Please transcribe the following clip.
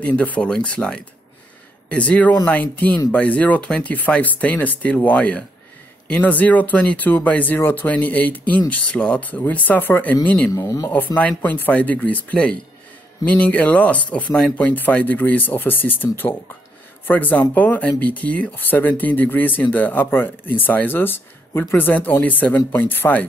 In the following slide. A 0.19 by 0.25 stainless steel wire in a 0.22 by 0.28 inch slot will suffer a minimum of 9.5 degrees play, meaning a loss of 9.5 degrees of a system torque. For example, MBT of 17 degrees in the upper incisors will present only 7.5.